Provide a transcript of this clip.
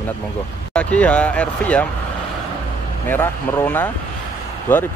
Minat monggo. Lagi HRV ya, merah merona.